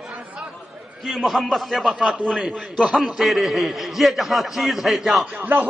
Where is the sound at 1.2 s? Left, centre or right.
Centre.